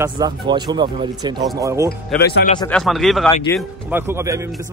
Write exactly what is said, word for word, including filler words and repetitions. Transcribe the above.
Krasse Sachen vor. Ich hole mir auf jeden Fall die zehntausend Euro. Da würde ich sagen, lass jetzt erstmal in Rewe reingehen und mal gucken, ob wir irgendwie ein bisschen